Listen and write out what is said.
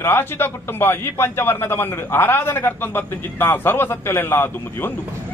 ರಾಶಿದ ಕುಟುಂಬ ಈ ಪಂಚವರ್ಣದ ಮನ್ನರು ಆರಾಧನೆ ಕರ್ತೊಂದು ಬತ್ತಿಂಚಿತ್ತ ಸರ್ವ ಸತ್ಯಲೆಲ್ಲ ದುಮುದಿಯೊಂದು.